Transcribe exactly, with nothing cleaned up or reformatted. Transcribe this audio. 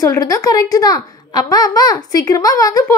சொல்றதும் கரெக்ட் தான். அம்மா அம்மா சீக்கிரமா வாங்க.